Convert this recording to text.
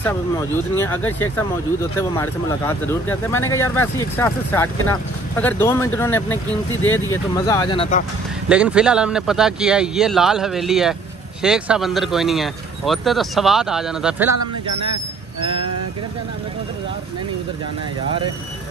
साहब मौजूद नहीं है। अगर शेख साहब मौजूद होते वो हमारे से मुलाकात ज़रूर करते। मैंने कहा यार वैसे ही एक सियासत से हट के ना अगर 2 मिनट उन्होंने अपने कीमती दे दिए तो मज़ा आ जाना था। लेकिन फ़िलहाल हमने पता किया है ये लाल हवेली है, शेख साहब अंदर कोई नहीं है, होते तो स्वाद आ जाना था। फ़िलहाल हमने जाना है, किधर जाना है हमने? कौन सा बाज़ार? नहीं, उधर जाना है यार।